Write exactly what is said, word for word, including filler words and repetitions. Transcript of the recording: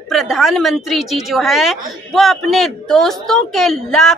प्रधानमंत्री जी जो हैं वो अपने दोस्तों के लाख।